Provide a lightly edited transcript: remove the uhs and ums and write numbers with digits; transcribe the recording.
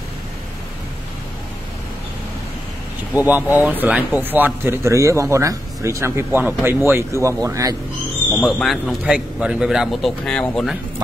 ចំពោះបងប្អូនស្រឡាញ់ពួក Ford Territory បងប្អូនណា ស៊េរីឆ្នាំ2021 គឺបងប្អូនអាចមកមើលបានក្នុង page បាទ រិនវេដា Moto Car បងប្អូនណា។